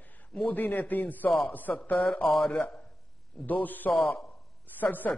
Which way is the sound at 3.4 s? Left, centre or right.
Left.